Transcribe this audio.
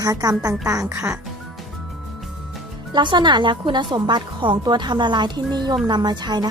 หกรรมต่างๆ ค่ะ ลักษณะและคุณสมบัติของตัวทำละลายที่นิยมนำมาใช้นะ